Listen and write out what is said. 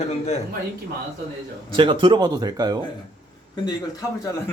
세로인데. 정말 인기 많았던 애죠. 제가 들어봐도 될까요? 네. 근데 이걸 top을 잘라.